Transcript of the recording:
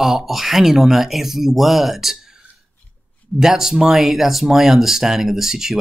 are hanging on her every word. That's my understanding of the situation.